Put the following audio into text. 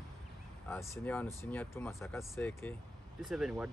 Senior 1, senior 2 Masaka Seeke. P7.